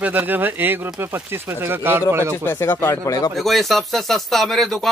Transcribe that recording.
दर्जन है, 1 रुपये 25 पैसे का कार्ड पड़ेगा, 25 पैसे का कार्ड पड़ेगा। देखो ये सबसे सस्ता मेरे दुकान।